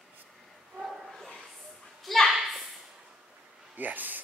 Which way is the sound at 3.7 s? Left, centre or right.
Right.